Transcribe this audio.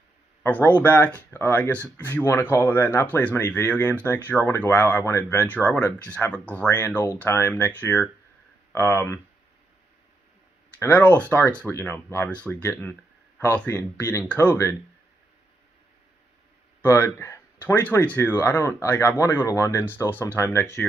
A rollback, I guess if you want to call it that, not play as many video games next year. I want to go out. I want to adventure. I want to just have a grand old time next year. And that all starts with, you know, obviously getting healthy and beating COVID. But 2022, I want to go to London still sometime next year.